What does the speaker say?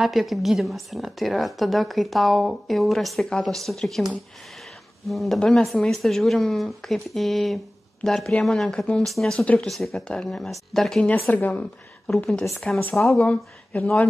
Kaip gydymas, ar ne? Tai yra tada, kai tau jau yra sveikatos sutrikimai. Dabar mes į maistą žiūrim kaip į dar priemonę, kad mums nesutriktų sveikata, ar ne? Mes dar kai nesergam, rūpintis, ką mes valgom ir norim.